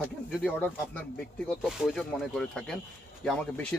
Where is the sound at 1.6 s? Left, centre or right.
Centre.